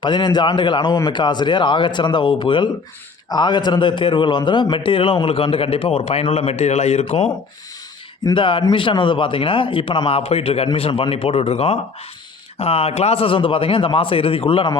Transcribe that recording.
15 ஆண்டுகள் அனுபவமிக்க ஆசிரியர், ஆகச்சிறந்த வகுப்புகள், ஆகச்சிறந்த தேர்வுகள் வந்துடும். மெட்டீரியலும் உங்களுக்கு வந்து கண்டிப்பாக ஒரு பயனுள்ள மெட்டீரியலாக இருக்கும். இந்த அட்மிஷன் வந்து பார்த்திங்கன்னா இப்போ நம்ம போயிட்டுருக்கு, அட்மிஷன் பண்ணி போட்டுட்ருக்கோம். கிளாஸஸ் வந்து பார்த்திங்கன்னா இந்த மாதம் இறுதிக்குள்ளே நம்ம.